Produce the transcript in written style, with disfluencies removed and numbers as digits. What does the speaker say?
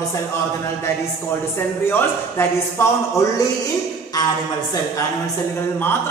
Cell organelle that is called centrioles, that is found only in animal cell. Animal സെല്ലുകളിൽ മാത്രം.